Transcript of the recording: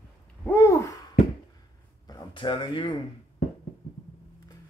Woo. But I'm telling you,